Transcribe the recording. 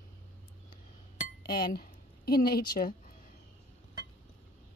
And in nature,